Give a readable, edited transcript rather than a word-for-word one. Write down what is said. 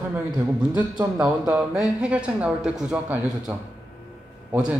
설명이 되고 문제점 나온 다음에 해결책 나올 때 구조 아까 알려줬죠. 어제.